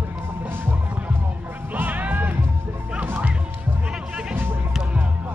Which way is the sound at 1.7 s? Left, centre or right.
Right.